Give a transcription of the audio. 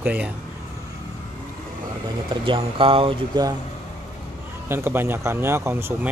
Ya. Harganya terjangkau juga, dan kebanyakannya konsumen.